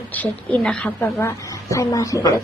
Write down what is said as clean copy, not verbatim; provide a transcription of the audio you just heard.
เช็คอินนะคะแบบว่าใครมาถึงก็